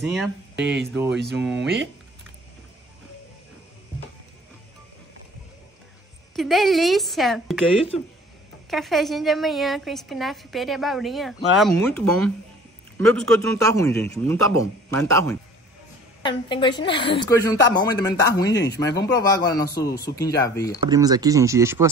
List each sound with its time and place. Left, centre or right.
0.1 s a woman's voice: centre
6.3 s a woman's voice: centre
8.6 s a woman's voice: centre
13.0 s speech: right
13.6 s a woman's voice: centre
16.3 s a woman's voice: centre
20.9 s speech: centre